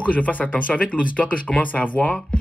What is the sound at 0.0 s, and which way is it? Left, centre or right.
Speech, left.